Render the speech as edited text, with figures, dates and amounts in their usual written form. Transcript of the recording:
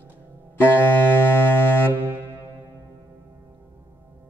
(no speech)